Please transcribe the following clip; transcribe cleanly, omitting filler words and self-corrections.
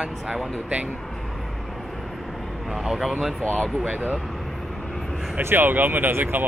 I want to thank our government for our good weather. Actually, our government doesn't come up.